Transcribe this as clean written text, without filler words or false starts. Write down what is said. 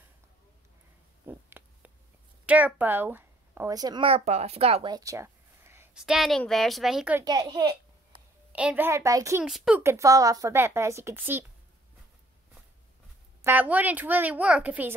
Derpo, or is it Merpo? I forgot which. Standing there so that he could get hit in the head by King Spook and fall off a bed. But as you can see, that wouldn't really work if he's